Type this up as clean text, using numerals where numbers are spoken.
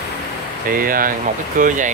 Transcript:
Thì một cái cưa dày.